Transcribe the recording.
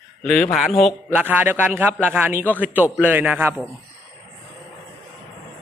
หรือผาน 6 ราคาเดียวกันครับ ราคานี้ก็คือจบเลยนะครับผม